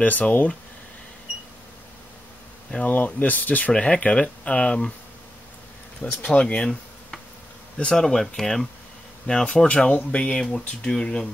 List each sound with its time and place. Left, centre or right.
0.0 s speech: left
2.8 s speech: left
3.7 s speech: left
6.0 s speech: left
6.4 s speech: centre
7.8 s speech: centre